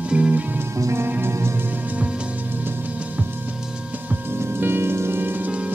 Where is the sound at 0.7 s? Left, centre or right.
Right.